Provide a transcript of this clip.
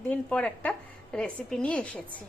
দিন পর একটা রেসিপি নিয়ে এসেছি।